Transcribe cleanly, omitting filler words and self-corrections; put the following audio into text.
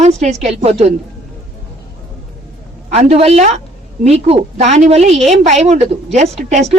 స్టేజ్కి వెళ్ళిపోతుంది. అందువల్ల మీకు దానివల్ల ఏం భయం ఉండదు. Just test.